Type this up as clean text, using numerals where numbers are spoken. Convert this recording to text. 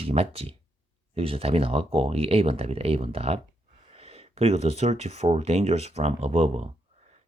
맞지? 여기서 답이 나왔고, 이게 A번 답이다. A번 답. 그리고 the search for dangers from above.